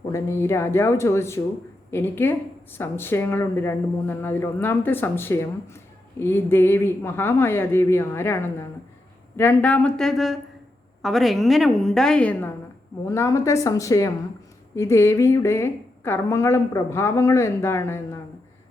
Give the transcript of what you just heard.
ഉടനെ ഈ രാജാവ് ചോദിച്ചു, എനിക്ക് സംശയങ്ങളുണ്ട് 2-3 എണ്ണം. അതിലൊന്നാമത്തെ സംശയം ഈ ദേവി മഹാമായാദേവി ആരാണെന്നാണ്. രണ്ടാമത്തേത് അവരെങ്ങനെ ഉണ്ടായി എന്നാണ്. മൂന്നാമത്തെ സംശയം ഈ ദേവിയുടെ കർമ്മങ്ങളും പ്രഭാവങ്ങളും എന്താണ് എന്നാണ്.